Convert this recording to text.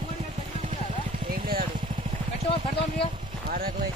ఏం లేదు. పెడతాం.